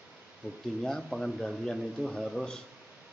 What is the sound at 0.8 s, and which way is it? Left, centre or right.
A man's voice, centre.